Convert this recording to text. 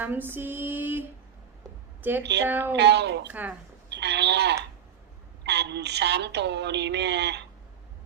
3479 ค่ะ จ้า อันสามตัวนี่แม่